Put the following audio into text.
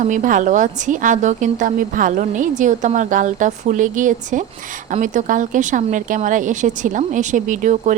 আমি ভালো আছি, আদৌ কিন্তু আমি ভালো নেই, যেহেতু আমার গালটা ফুলে গিয়েছে। আমি তো কালকে সামনের ক্যামেরায় এসেছিলাম, এসে ভিডিও করে।